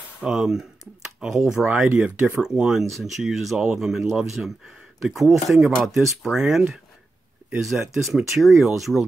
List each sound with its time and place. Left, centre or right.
0.2 s speech: centre
1.9 s speech: right
2.3 s speech: centre
7.9 s speech: centre